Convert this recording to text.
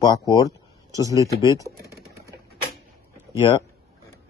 Backward, just a little bit. Yeah.